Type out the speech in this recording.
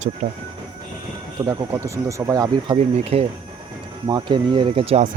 বছরটা। তো দেখো কত সুন্দর সবাই আবির ফাবির মেখে মাকে নিয়ে রেখেছে।